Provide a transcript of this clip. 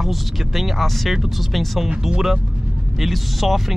Carros que têm acerto de suspensão dura, eles sofrem.